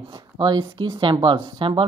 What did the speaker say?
और इसकी सैंपल्स।